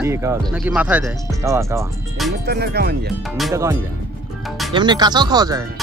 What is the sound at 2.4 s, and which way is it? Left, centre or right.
Speech, right.